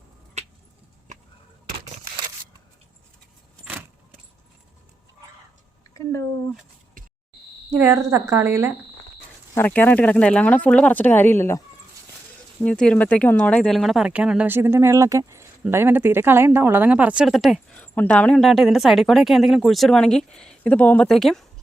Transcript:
കണ്ടോ, ഇനി വേറൊരു തക്കാളിയിൽ പറിക്കാറായിട്ട് കിടക്കണ്ട. എല്ലാം കൂടെ ഫുള്ള് പറിച്ചിട്ട് കാര്യമില്ലല്ലോ. ഇനി തീരുമ്പോഴത്തേക്കും ഒന്നോടെ ഇതെല്ലാം കൂടെ പറിക്കാനുണ്ട്. പക്ഷേ ഇതിന്റെ മേളിലൊക്കെ ഉണ്ടായി എന്റെ തീരെ കളയണ്ട, ഉള്ളതങ്ങ് പറിച്ചെടുത്തിട്ടേ ഉണ്ടാവണേ ഉണ്ടാകട്ടെ. ഇതിന്റെ സൈഡിൽ കൂടെയൊക്കെ എന്തെങ്കിലും കുഴിച്ചിടുവാണെങ്കിൽ ഇത് പോകുമ്പോഴത്തേക്കും.